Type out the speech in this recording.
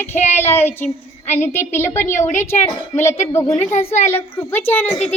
खेळायला लावायची. आणि ते पिलं पण एवढे छान, मला तर बघूनच हसू आलं, खूपच छान होते ते.